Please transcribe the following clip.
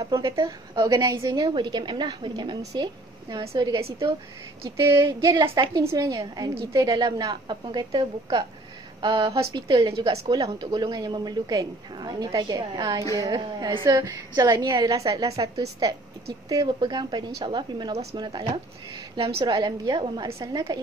Apa orang kata, organizernya YDKMM lah, YDKMM Mesir. So dekat situ kita, dia adalah starting sebenarnya. And kita dalam nak, apa orang kata, buka hospital dan juga sekolah untuk golongan yang memerlukan. Ha, ini target. Ya. Yeah. So insyaAllah ni adalah salah satu step kita berpegang pada insyaAllah firman Allah SWT dalam surah Al-Anbiya, wa ma arsalnaka.